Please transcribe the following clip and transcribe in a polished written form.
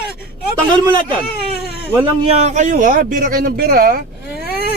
Tanggal mo lahat yan. Walang hiya kayo ha. Bira kayo ng bira ha.